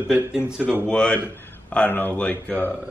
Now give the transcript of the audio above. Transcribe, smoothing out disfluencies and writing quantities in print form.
A bit into the wood, I don't know, like